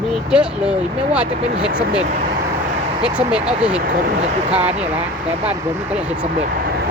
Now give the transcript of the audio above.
มีเยอะเลย ไม่ว่าจะเป็นเห็ดเสม็ด เห็ดเสม็ดก็คือเห็ดขมเห็ดยูคาเนี่ยแหละแต่บ้านผมนี่ก็เรียกเห็ดเสม็ด